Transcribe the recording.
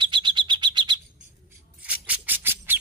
(no speech)